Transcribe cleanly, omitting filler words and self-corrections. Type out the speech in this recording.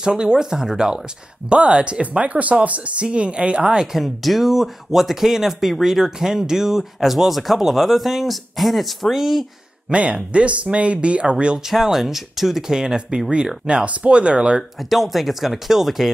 Totally worth $100. But if Microsoft's Seeing AI can do what the KNFB Reader can do, as well as a couple of other things, and it's free, man, this may be a real challenge to the KNFB Reader. Now, spoiler alert, I don't think it's going to kill the